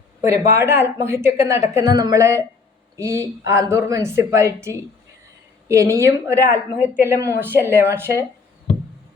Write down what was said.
ഒരുപാട് ആത്മഹത്യയൊക്കെ നടക്കുന്ന നമ്മളെ ഈ ആന്തൂർ മുനിസിപ്പാലിറ്റി ഇനിയും ഒരു ആത്മഹത്യയെല്ലാം മോശമല്ലേ? പക്ഷേ.